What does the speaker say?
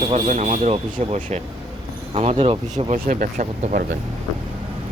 পারবেন আমাদের অফিসে বসে, আমাদের অফিসে বসে ব্যবসা করতে পারবেন।